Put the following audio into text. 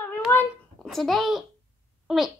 Everyone, today, wait,